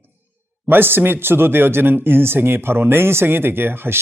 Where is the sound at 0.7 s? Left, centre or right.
Right.